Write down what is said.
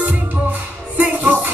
5, 5.